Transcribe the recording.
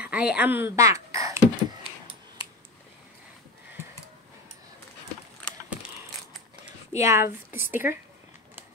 I am back. We have the sticker.